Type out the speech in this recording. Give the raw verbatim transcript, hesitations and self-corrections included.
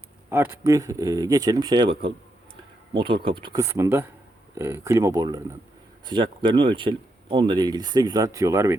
Artık bir e, geçelim şeye bakalım. Motor kaputu kısmında e, klima borularının sıcaklıklarını ölçelim. Onunla ilgili size güzel tüyolar vereyim.